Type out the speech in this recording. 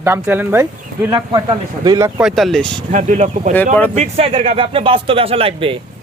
দাম চাইলেন ভাই? 2,45,000। 2,45,000। হ্যাঁ, 2,45,000। বিগ সাইজের গাবি, আপনি বাস্তবে আসা লাগবে।